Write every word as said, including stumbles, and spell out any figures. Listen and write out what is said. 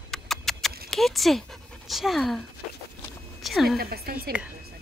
Che c'è? Ciao. Ciao. Abbastanza in posa.